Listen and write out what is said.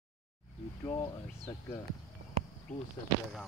You draw a circle, full circle round.